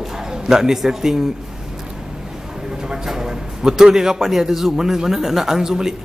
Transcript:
Tak, ni setting. Macam-macam lawan. Betul ni rapat ni ada zoom. Mana mana nak unzoom balik?